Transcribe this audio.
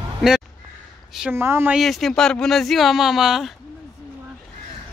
Și mama este în parc. Bună ziua, mama! Bună ziua!